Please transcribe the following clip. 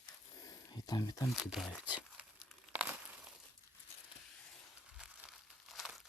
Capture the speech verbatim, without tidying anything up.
І там, і там кидаються.